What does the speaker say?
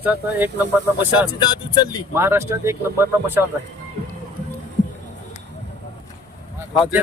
एक नंबरला मशाल. जादू चालली. महाराष्ट्रात एक नंबरला मशाल राहील. हा.